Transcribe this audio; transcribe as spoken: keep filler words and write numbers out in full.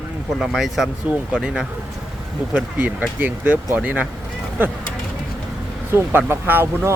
ผลไม้ชั้นสูงก่อนนี้นะ ผู้เพิ่นปีนก็เก่งเติบก่อนนี้นะ สูงปั่นมะพร้าวพุ่นเนาะ.